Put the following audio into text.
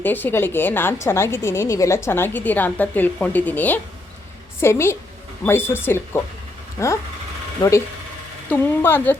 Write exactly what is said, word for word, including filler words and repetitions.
ವಿದೇಶಿಗಳಿಗೆ ನಾನು ಚೆನ್ನಾಗಿದ್ದೀನಿ, ನೀವೆಲ್ಲ ಚೆನ್ನಾಗಿದ್ದೀರಾ ಅಂತ ತಿಳ್ಕೊಂಡಿದ್ದೀನಿ. ಸೆಮಿ ಮೈಸೂರು ಸಿಲ್ಕು ನೋಡಿ, ತುಂಬ ಅಂದರೆ.